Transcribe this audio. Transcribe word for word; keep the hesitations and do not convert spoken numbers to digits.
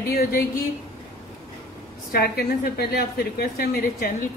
Ready हो जाएगी। Start करने से पहले आपसे रिक्वेस्ट है, मेरे चैनल।